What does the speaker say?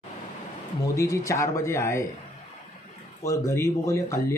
मोदी जी 4 बजे आए और गरीबों के लिए कल्याण।